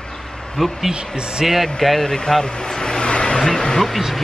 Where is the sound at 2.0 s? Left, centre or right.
Left.